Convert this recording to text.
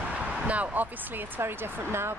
Now, obviously, it's very different now.